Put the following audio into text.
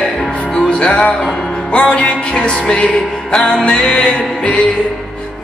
Goes out, won't you kiss me and lead me?